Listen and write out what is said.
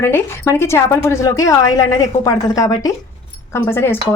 చూడండి, మనకి చేపల పులుసులోకి ఆయిల్ అనేది ఎక్కువ పడుతుంది కాబట్టి కంపల్సరీ వేసుకోవాలి.